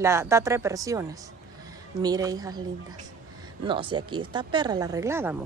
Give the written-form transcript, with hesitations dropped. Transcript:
Da tres versiones. Mire, hijas lindas. No, si aquí está perra la arreglada.